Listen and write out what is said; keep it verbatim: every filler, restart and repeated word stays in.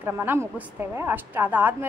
ಕಾರ್ಯಕ್ರಮನ ಮುಗಿಸ್ತೇವೆ. ಅಷ್ಟು ಅದಾದಮೇಲೆ.